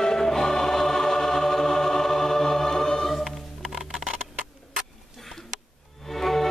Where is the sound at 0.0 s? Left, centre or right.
Centre.